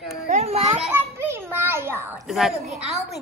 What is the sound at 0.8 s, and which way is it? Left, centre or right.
Children playing, centre.